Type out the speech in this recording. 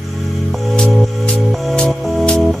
(no speech)